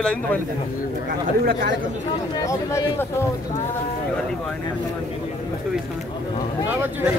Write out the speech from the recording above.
एउटा कार्यक्रम।